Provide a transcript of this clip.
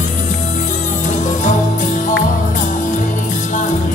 With a broken heart, I read each line.